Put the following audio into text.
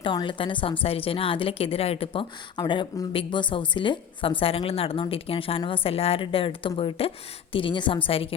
ടോണിൽ തന്നെ സംസാരിച്ചതിന് ആദിലക്കെതിരായിട്ടിപ്പോൾ അവിടെ ബിഗ് ബോസ് ഹൗസിൽ സംസാരങ്ങൾ നടന്നുകൊണ്ടിരിക്കുകയാണ്. ഷാനവാസ് എല്ലാവരുടെ അടുത്തും പോയിട്ട് തിരിഞ്ഞ് സംസാരിക്കുകയാണ്.